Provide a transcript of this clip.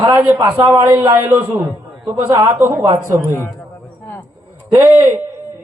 મહારાજે પાસા વાળીને લાયેલો છું, તો પછી આ તો શું વાત છે ભાઈ? તે.